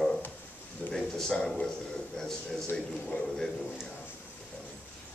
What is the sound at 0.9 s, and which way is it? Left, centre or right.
A man's voice, centre.